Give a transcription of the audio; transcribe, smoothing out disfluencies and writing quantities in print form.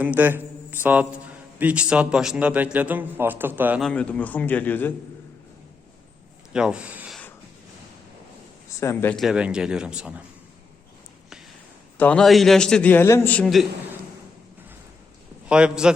De saat 1-2 saat başında bekledim. Artık dayanamıyordum. Uykum geliyordu. Ya üf. Sen bekle, ben geliyorum sana. Dana iyileşti diyelim. Şimdi hayır zaten.